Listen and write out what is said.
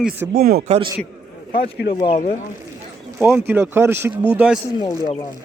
Hangisi? Bu mu? Karışık. Kaç kilo bu abi? 10 kilo karışık buğdaysız mı oluyor abi?